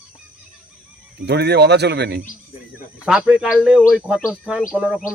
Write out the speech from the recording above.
দড়ি দিয়ে বাঁধা চলবে নি। সাপে কাটলে ওই ক্ষতস্থান কোনো রকম।